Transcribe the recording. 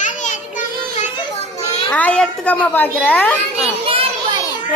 எடுத்துக்கம்மா பாக்குறேன்.